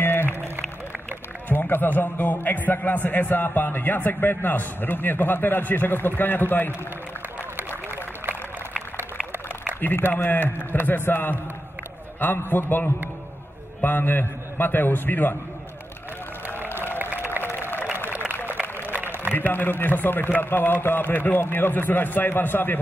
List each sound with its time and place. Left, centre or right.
0.0 s music: left
1.5 s a man's voice: left
9.8 s a sound: left
10.1 s a man's voice: left
16.7 s a sound: left
17.4 s applause: left
19.3 s a man's voice: left